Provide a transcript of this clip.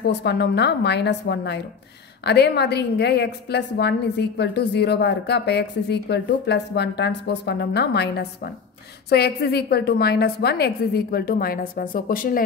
Transpose பண்ணோம்னா -1 ஆயிரும். அதே மாதிரி இங்கே x plus 1 is equal to 0வாக இருக்குது. அப்போ x is equal to plus 1 transpose பண்ணோம்னா -1. So x is equal to -1, x is equal to -1. So கொஷினில்.